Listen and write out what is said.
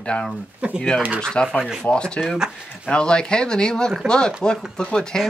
Down, you know, your stuff on your floss tube. And I was like, hey, Laneen, look what Tammy